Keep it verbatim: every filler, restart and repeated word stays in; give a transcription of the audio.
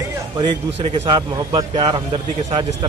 और एक दूसरे के साथ मोहब्बत, प्यार, हमदर्दी के साथ जिस तरह।